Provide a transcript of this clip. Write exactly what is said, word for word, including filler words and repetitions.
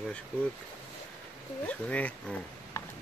よろしく。よろしくね。うん。